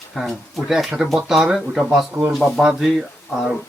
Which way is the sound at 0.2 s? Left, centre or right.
Centre.